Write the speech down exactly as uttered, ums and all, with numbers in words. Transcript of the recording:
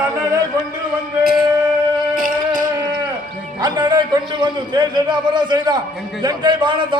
அண்ணனை கொண்டு வந்து அண்ணனை கொண்டு வந்து தேச அபரம் செய்தான். எங்கை பான.